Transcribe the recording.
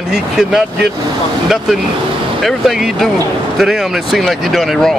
He cannot get nothing. Everything he do to them, it seems like he done it wrong.